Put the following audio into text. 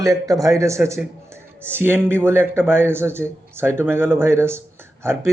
একটা ভাইরাস আছে, সিএমভি বলে একটা ভাইরাস আছে, cytomegalo virus, herpes.